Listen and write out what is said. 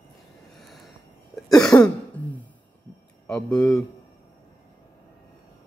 अब।